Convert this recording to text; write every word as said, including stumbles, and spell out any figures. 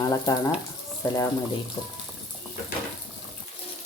നാളെ കാണാം. അസ്സലാമു അലൈക്കും.